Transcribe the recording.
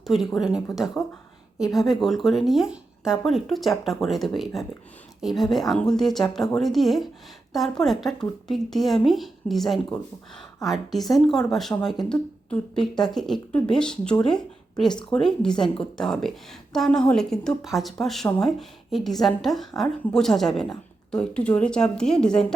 তৈরি করে নেব। দেখো, এইভাবে গোল করে নিয়ে তারপর একটু চ্যাপটা করে দেবো। এইভাবে আঙ্গুল দিয়ে চ্যাপটা করে দিয়ে তারপর একটা টুথপিক দিয়ে আমি ডিজাইন করব। আর ডিজাইন করবার সময় কিন্তু টুথপিকটাকে একটু বেশ জোরে প্রেস করে ডিজাইন করতে হবে, তা না হলে কিন্তু ভাজবার সময় এই ডিজাইনটা আর বোঝা যাবে না। তো একটু জোরে চাপ দিয়ে ডিজাইনটা।